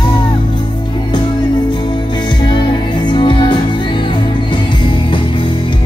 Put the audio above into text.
Sure it's what you need.